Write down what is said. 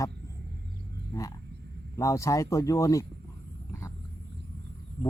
ครับ นะ เราใช้ตัวยูโอนิก นะครับ